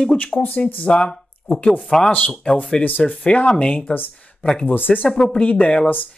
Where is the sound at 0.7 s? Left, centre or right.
Left.